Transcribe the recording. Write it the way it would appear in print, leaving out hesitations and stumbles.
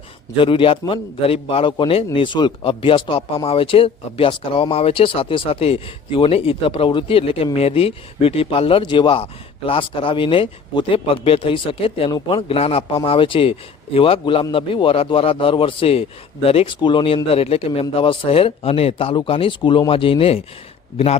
જરૂરિયાતમંદ ગરીબ બાળકોને નિઃશુલ્ક અભ્યાસ તો આપવામાં આવે છે, અભ્યાસ કરાવવામાં આવે છે, સાથે સાથે તેઓને ઇતર પ્રવૃત્તિ એટલે કે મહેંદી, બ્યુટી પાર્લર જેવા ક્લાસ કરાવીને પોતે પગભેર થઈ શકે તેનું પણ જ્ઞાન આપવામાં આવે છે. એવા ગુલામ નબી વોરા દ્વારા દર વર્ષે દરેક સ્કૂલોની અંદર, એટલે કે અમદાવાદ શહેર અને તાલુકાની સ્કૂલોમાં જઈને જ્ઞાતિ.